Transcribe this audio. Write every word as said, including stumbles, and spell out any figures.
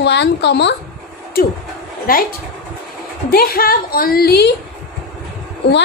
one comma two, right? They have only one.